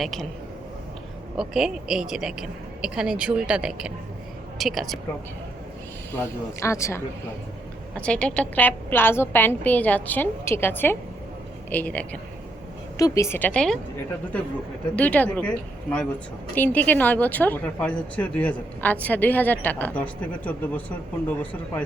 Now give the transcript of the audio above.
দেখেন, ওকে, এই যে দেখেন, এখানে ঝুলটা দেখেন, ঠিক আছে। প্লাজো আছে। আচ্ছা। প্লাজো। আচ্ছা, এটা একটা crab palazzo pant পেয়ে যাচ্ছেন, ঠিক আছে। এই যে দেখেন, টু পিস এটা, তাই না? এটা দুটো গ্রুপ, এটা দুইটা group। 9 বছর। 3 থেকে 9 বছর। ওটার প্রাইস হচ্ছে 2000 টাকা। আচ্ছা, 2000 টাকা। আর 10 থেকে 14 বছর, 15 বছরের প্রাইস।